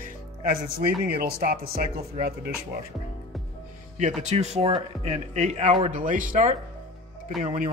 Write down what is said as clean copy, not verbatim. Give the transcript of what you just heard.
As it's leaving, it'll stop the cycle throughout the dishwasher. You get the 2, 4, and 8 hour delay start, depending on when you